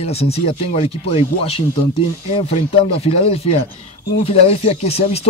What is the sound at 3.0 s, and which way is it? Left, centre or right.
Speech, left.